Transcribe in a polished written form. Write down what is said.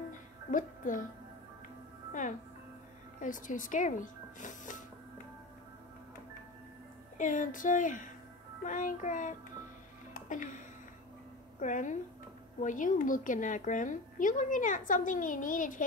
What the? Oh, that was too scary. And so yeah, Minecraft. And Grim, what are you looking at, Grim? You looking at something you need to take.